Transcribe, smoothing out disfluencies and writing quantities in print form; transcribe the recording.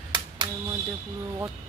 এর মধ্যে পুরো।